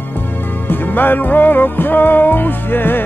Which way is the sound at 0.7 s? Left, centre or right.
Left.